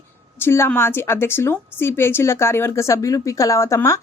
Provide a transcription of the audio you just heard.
జిల్లా మాజీ అధ్యక్షులు, సిపిఐ జిల్లా కార్యవర్గ సభ్యులు పి కళావతమ్మ.